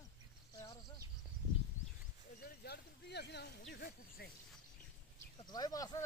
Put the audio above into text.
تیار ہوسن۔ اے جیڑی جڑ ترٹی سی نا، مڑی پھر پھٹسی۔ تے دوائی مارساں۔